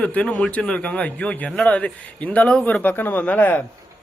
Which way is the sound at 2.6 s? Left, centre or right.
Left.